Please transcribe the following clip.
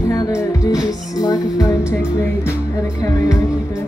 How to do this microphone technique at a karaoke.